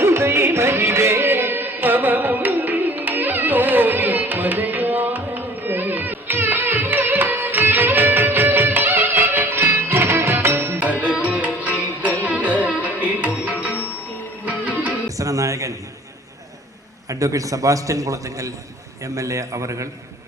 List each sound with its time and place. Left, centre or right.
0.0 s music: right
11.3 s music: right
15.0 s a sound: right
17.1 s a man's voice: right